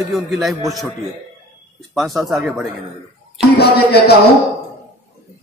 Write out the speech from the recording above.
कि उनकी लाइफ बहुत छोटी है, 5 साल से आगे बढ़ेंगे नहीं। बात ये कहता हूं।